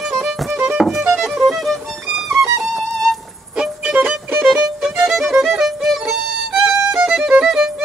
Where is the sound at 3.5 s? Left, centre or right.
Centre.